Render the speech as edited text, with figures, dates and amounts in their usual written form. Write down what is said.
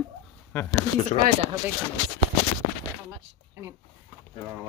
You'd be Yeah, here, switch it up. surprised at how big he is. How much, I mean.